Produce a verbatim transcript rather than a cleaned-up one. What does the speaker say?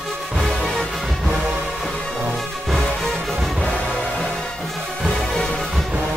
(no speech)